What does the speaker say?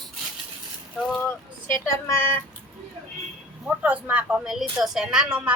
તો સ્વેટરમાં મોટો જ માપ અમે લીધો છે, નાનો માપ.